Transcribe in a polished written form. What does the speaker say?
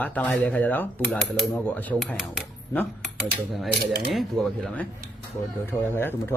တန်လိုက်တဲ့ခါကျတော့ပူလာတစ်လုံးတော့ကိုအရှုံးခံအောင်ပေါ့နော်။အရှုံးခံအောင်အဲ့ခါကျရင်သူကဘာဖြစ်လာမလဲဟိုထော်ရခါကျသူမထွ